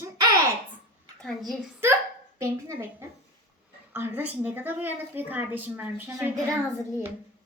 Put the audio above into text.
Evet. Tancips. Dur. Benimkini de bekle. Arkadaş ne kadar uyanık bir kardeşim varmış. Hemen Şimdiden hazırlayayım.